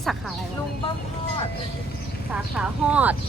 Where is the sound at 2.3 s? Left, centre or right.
Centre.